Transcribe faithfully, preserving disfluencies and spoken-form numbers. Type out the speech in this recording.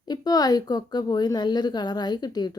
ഇപ്പോൾ അഴുക്കൊക്കെ പോയി നല്ലൊരു കളറായി കിട്ടിയിട്ടുണ്ട്.